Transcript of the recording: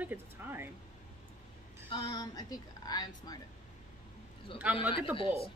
Like it's a tie. I think I'm smarter. Look at the bowl.